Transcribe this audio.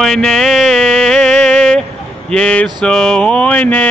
Yesu.